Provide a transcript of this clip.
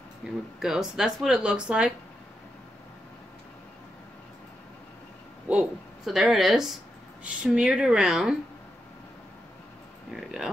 Here we go. So that's what it looks like. Whoa. So there it is. Smeared around. There we go.